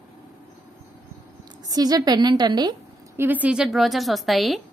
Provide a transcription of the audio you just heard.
CZ pendant అండి. ఇవి CZ brochures వస్తాయి.